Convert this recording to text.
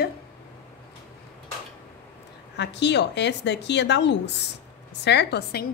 Aqui, ó, esse daqui é da luz, certo? Acende.